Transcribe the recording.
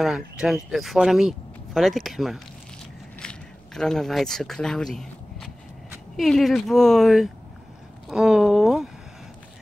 Around, turn, follow me. Follow the camera. I don't know why it's so cloudy. Hey, little boy. Oh.